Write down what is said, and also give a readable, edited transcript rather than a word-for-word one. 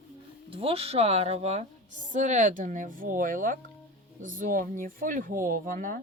Двошарова, зсередини войлок, ззовні фольгована.